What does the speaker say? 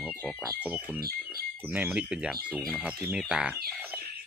ก็ขอกราบขอบพระคุณคุณแม่มะลิเป็นอย่างสูงนะครับ ที่เมตตา